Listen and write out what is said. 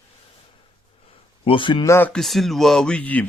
Ve fin nakisil vaviyyi.